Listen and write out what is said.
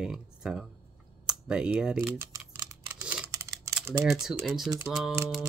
So, but yeah, they're 2 inches long.